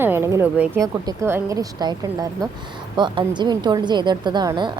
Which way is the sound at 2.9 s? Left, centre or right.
Centre.